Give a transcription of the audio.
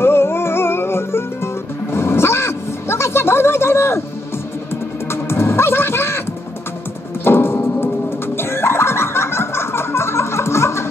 শালা তোকে আজকে ধরবোই ধরবো। ওই শালা।